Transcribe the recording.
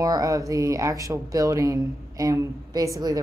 More of the actual building and basically the